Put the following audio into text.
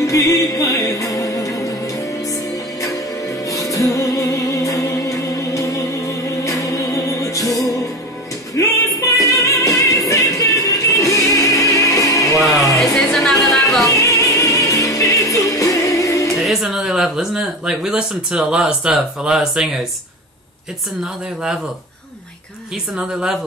Be my heart's joy. Close my eyes and Wow. This is another level. It is another level, isn't it? Like, we listen to a lot of stuff, a lot of singers. It's another level. Oh my god. He's another level.